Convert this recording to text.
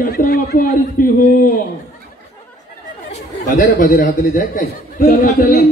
यात्रा बापू आरीच पी हो. बाजारे बाजारे हातले जाय काय? चला चला.